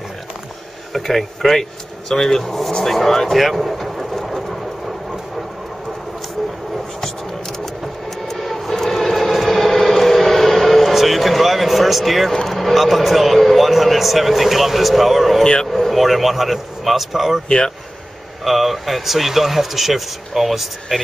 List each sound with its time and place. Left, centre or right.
0.9 s speech: centre
2.7 s vehicle: centre
7.8 s vehicle: centre
12.4 s a man's voice: centre
17.5 s speech: left
18.4 s a man's voice: centre